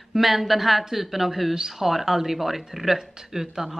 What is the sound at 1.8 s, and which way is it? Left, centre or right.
Speech, centre.